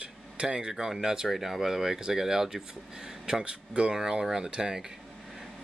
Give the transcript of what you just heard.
Tangs are going nuts right now, by the way, because I got algae chunks going all around the tank.